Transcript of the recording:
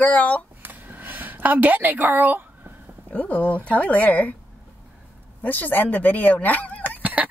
Girl. I'm getting it, girl. Ooh, tell me later. Let's just end the video now.